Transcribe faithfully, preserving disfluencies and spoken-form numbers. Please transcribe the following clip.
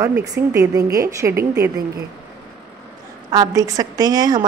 और मिक्सिंग दे देंगे, शेडिंग दे देंगे। आप देख सकते हैं हमारा।